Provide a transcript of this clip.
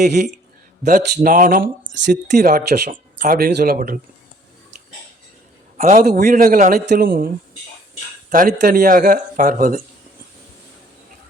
தச் நாணம் சித்தி ராட்சசம் அப்படின்னு சொல்லப்பட்டிருக்கு. அதாவது உயிரினங்கள் அனைத்திலும் தனித்தனியாக பார்ப்பது.